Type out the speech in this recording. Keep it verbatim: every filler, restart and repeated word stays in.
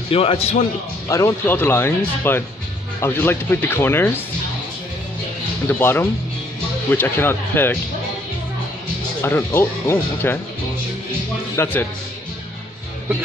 You know, I just want, I don't want to put all the lines, but I would like to pick the corners and the bottom, which I cannot pick. I don't, oh, oh, okay. That's it.